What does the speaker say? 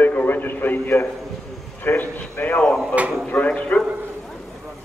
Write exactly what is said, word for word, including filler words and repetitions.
Vehicle registry uh, tests now on the drag strip.